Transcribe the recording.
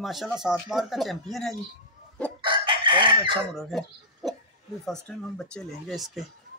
माशाल्लाह 7 बार का चैंपियन है जी, बहुत अच्छा मुर्ग है। अभी फर्स्ट टाइम हम बच्चे लेंगे इसके।